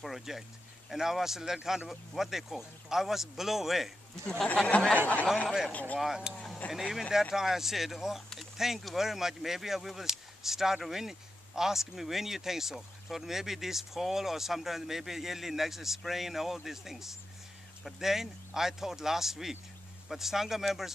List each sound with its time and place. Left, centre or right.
0.0 s speech: centre
4.9 s speech: left
5.9 s speech: centre